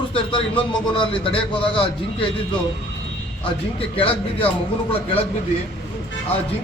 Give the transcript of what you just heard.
ಇರ್ತಾರೆ. ಇನ್ನೊಂದು ಮಗುನ ಅಲ್ಲಿ ತಡೆಯಕ್ಕೆ ಹೋದಾಗ ಆ ಜಿಂಕೆ ಇದ್ದಿದ್ದು, ಆ ಜಿಂಕೆ ಕೆಳಗೆ ಬಿದ್ದು, ಆ ಮಗುನು ಕೂಡ ಕೆಳಗೆ ಬಿದ್ದು ಆ ಜಿಂಕೆ.